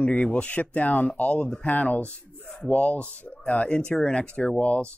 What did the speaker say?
We'll ship down all of the panels, walls, interior and exterior walls.